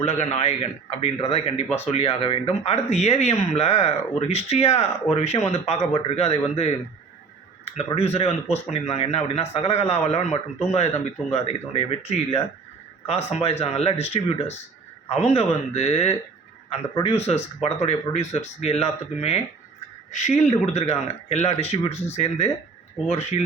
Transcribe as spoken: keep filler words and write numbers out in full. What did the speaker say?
உலக நாயகன் அப்படின்றத கண்டிப்பாக சொல்லி ஆக வேண்டும். அடுத்து ஏவிஎம்மில் ஒரு ஹிஸ்ட்ரியாக ஒரு விஷயம் வந்து பார்க்கப்பட்டிருக்கு. அதை வந்து அந்த ப்ரொடியூசரே வந்து போஸ்ட் பண்ணியிருந்தாங்க. என்ன அப்படின்னா, சகலகலா வல்லவன் மற்றும் தூங்காதே தம்பி தூங்காதே இதனுடைய வெற்றியில் காசு சம்பாதிச்சாங்கல்ல டிஸ்ட்ரிபியூட்டர்ஸ், அவங்க வந்து அந்த ப்ரொடியூசர்ஸ்க்கு, படத்துடைய ப்ரொடியூசர்ஸ்க்கு எல்லாத்துக்குமே ஷீல்டு கொடுத்துருக்காங்க. எல்லா டிஸ்ட்ரிபியூட்டர்ஸும் சேர்ந்து ஒவ்வொரு ஷீல்டு.